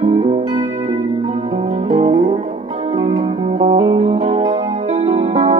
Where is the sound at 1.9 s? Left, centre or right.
Right.